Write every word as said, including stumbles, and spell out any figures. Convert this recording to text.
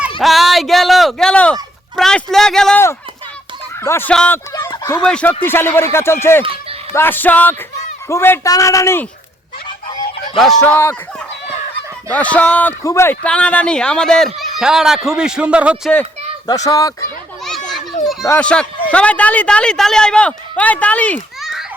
এই গেল গেল, প্রাইস লয়ে গেল। দর্শক, খুবই শক্তিশালী পরীক্ষা চলছে। দর্শক, খুবই টানাটানি। দর্শক, দর্শক, খুবই টানাটানি। আমাদের খেলাটা খুবই সুন্দর হচ্ছে। দর্শক, দর্শক, সবাই তালি তালি তালি আইব, ওই তালি।